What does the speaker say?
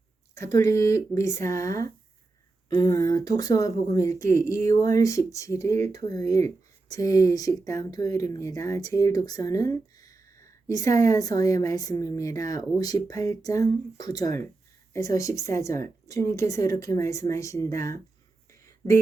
가톨릭 미사 독서와 복음 읽기 2월 17일 토요일 제2식 다음 토요일입니다. 제1독서는 이사야서의 말씀입니다. 58장 9절에서 14절. 주님께서 이렇게 말씀하신다. 네.